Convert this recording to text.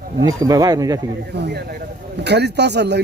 नुसतं बाहेरून जास्त गेली. खालीच तासाला लागली.